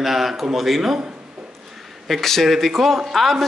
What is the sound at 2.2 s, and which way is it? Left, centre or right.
Speech, centre.